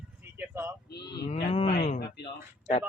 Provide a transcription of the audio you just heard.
472 จัดไปครับพี่น้อง จัด